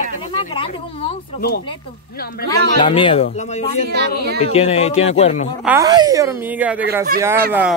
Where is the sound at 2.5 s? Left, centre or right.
Centre.